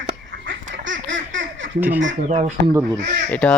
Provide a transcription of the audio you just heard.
3 নম্বরটা এটা আরো সুন্দর গরু। এটা।